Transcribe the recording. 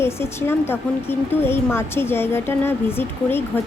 এসেছিলাম তখন কিন্তু এই মাছের জায়গাটা না ভিজিট করেই ঘর।